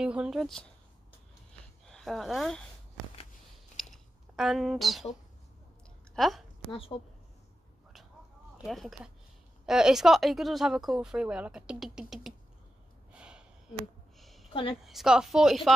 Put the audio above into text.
200s right there. And nice hub. Huh? Nice hub. Yeah, okay. It does have a cool freewheel, like a dig dig dig dig dig. Come on. It's got a 45.